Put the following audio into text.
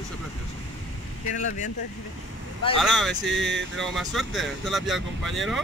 Eso es precioso. Tiene los dientes. Ahora a ver si tenemos más suerte. Esta la pilla el compañero.